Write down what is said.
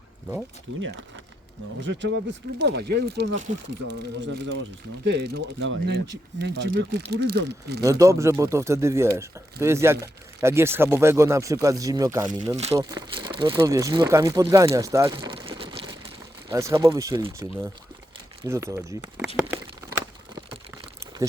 No. Tu nie. No. Może trzeba by spróbować. Ja jutro na kubku Można by założyć, no. Ty, no Dawaj, nęcimy kukurydzą, kurwa. No dobrze, bo to wtedy wiesz. To jest jak jesz schabowego na przykład z ziemniokami, no to wiesz, ziemniokami podganiasz, tak? Ale schabowy się liczy, no. Wiesz, o co chodzi? Ty.